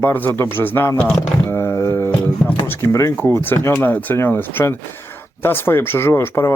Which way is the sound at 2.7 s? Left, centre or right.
Left.